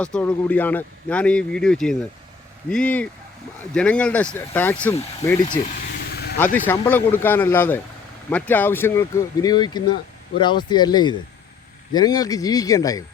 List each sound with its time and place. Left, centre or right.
0.0 s speech: centre
6.7 s speech: centre